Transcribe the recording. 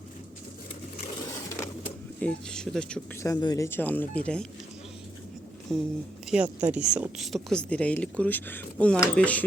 Evet, şu da çok güzel böyle canlı bir renk. Fiyatları ise 39 lira 50 kuruş. Bunlar 500.